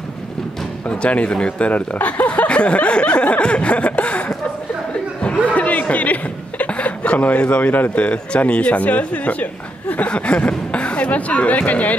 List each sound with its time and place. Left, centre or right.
0.8 s speech: left
1.7 s speech: left
5.5 s speech: left